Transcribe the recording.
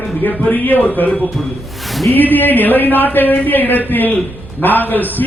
மிகப்பெரிய ஒரு கருப்பு புள்ளி. நீதியை நிலைநாட்ட வேண்டிய இடத்தில் நாங்கள்.